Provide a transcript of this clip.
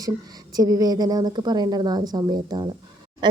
ചെവി വേദന എന്നൊക്കെ പറയണ്ടായിരുന്നു ആ ഒരു സമയത്താണ്.